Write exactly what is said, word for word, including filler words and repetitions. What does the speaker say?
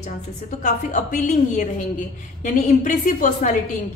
Chances है। तो काफी अपीलिंग ये रहेंगे, यानी इंप्रेसिव पर्सनालिटी इनकी।